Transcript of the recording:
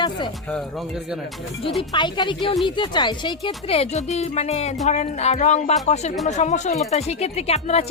আছে? হ্যাঁ, রঙের গ্যারান্টি। যদি পাইকারি কেউ নিতে চায়, সেই ক্ষেত্রে যদি মানে ধরেন রং বা কষের কোনো সমস্যা হলো, তাই সেই ক্ষেত্রে কি আপনারা